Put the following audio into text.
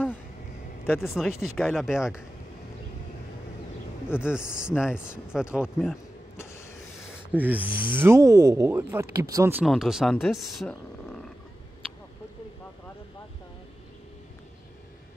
Das ist ein richtig geiler Berg. Das ist nice, vertraut mir. So, was gibt's sonst noch Interessantes?